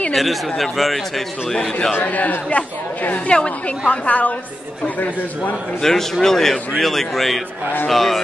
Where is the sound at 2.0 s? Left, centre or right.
Left.